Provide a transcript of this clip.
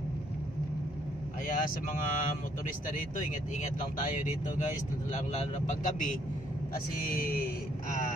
Kaya sa mga motorista dito, ingat-ingat lang tayo dito guys, lalo na paggabi kasi.